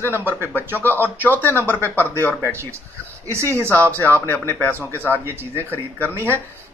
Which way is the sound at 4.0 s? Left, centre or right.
Left.